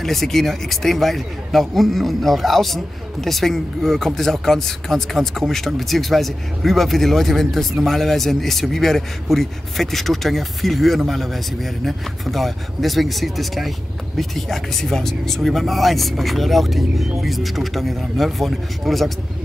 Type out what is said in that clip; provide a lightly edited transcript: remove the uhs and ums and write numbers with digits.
Einlässe gehen ja extrem weit nach unten und nach außen und deswegen kommt das auch ganz, ganz, ganz komisch dann, beziehungsweise rüber für die Leute, wenn das normalerweise ein SUV wäre, wo die fette Stoßstange ja viel höher normalerweise wäre, ne? Von daher. Und deswegen sieht das gleich richtig aggressiv aus. So wie beim A1 zum Beispiel, hat auch die riesen Stoßstange dran, ne? Vorne, wo du sagst,